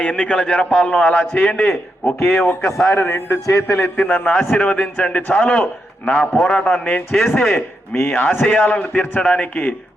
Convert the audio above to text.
ఎన్నికలు జరపాలనో అలా చేయండి. ఒకే ఒక్కసారి రెండు చేతులు ఎత్తి నన్ను ఆశీర్వదించండి చాలు. నా పోరాటాన్ని నేను చేసి మీ ఆశయాలను తీర్చడానికి.